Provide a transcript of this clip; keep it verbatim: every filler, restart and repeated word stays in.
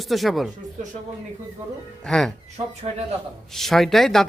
সুস্থ সবল, সুস্থ সবল নিখুঁত গরু। হ্যাঁ, সব ছয়টা দাঁতালো। ছয়টাই দাঁত।